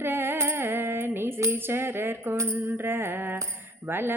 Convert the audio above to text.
நிசிச்சரர் கொன்ற வல.